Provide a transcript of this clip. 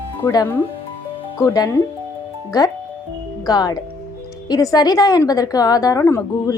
குடம், குடன், cut, God. இது சரிதான் என்பதற்கு ஆதாரம் நம்ம கூகுள்.